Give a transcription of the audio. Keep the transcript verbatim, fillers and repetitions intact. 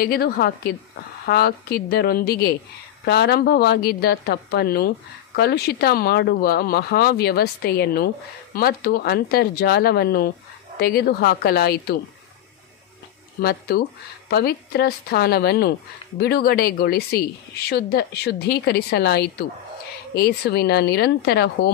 ತೆಗೆದುಹಾಕಿ ಹಾಕಿದ್ದರೊಂದಿಗೆ ಪ್ರಾರಂಭವಾಗಿದ್ದ ತಪ್ಪನ್ನು ಕಲುಷಿತ ಮಾಡುವ ಮಹಾವ್ಯವಸ್ಥೆಯನ್ನು ಮತ್ತು ಅಂತರ್ಜಾಲವನ್ನು ತೆಗೆದುಹಾಕಲಾಯಿತು ಮತ್ತು ಪವಿತ್ರ ಸ್ಥಾನವನ್ನು ಬಿಡುಗಡೆಗೊಳಿಸಿ ಶುದ್ಧ ಶುದ್ಧೀಕರಿಸಲಾಯಿತು. ಯೇಸುವಿನ ನಿರಂತರ ಹೋಮ.